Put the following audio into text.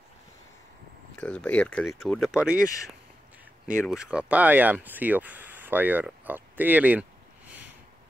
Közben érkezik Tour de Paris, Nirvuska a pályán, Sea of Fire a télin.